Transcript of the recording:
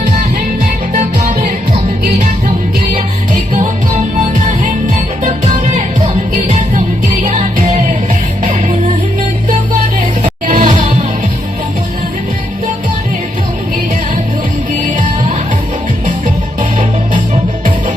নৃত্য করে থমকিয়া থমকিয়া, এগো কমলা নৃত্য করে থমকিয়া থমকিয়া রে, কমলা নৃত্য করে, কমলা নৃত্য করে থমকিয়া থমকিয়া।